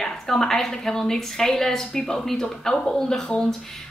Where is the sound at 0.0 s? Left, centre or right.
Centre.